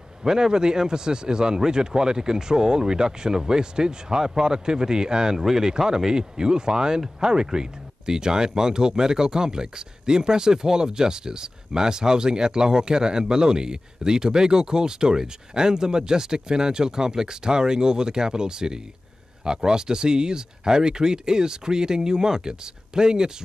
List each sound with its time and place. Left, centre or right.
0.2 s speech: centre